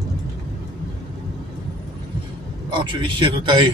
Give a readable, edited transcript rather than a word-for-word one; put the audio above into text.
Oczywiście tutaj